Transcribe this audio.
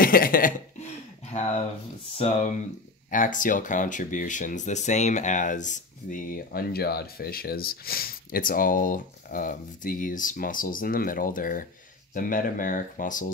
have some axial contributions, the same as the unjawed fishes. It's all of these muscles in the middle. They're the metameric muscles.